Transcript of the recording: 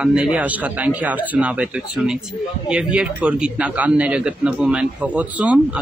Աշխատանքի արդյունավետությունից։ Եվ երբ որ գիտնականները գտնվում են փողոցում,